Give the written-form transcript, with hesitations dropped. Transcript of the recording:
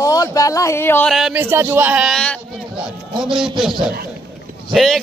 Ball पहला ही और misjudge हुआ है। एक।